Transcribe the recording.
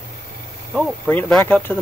Oh, bringing it back up to the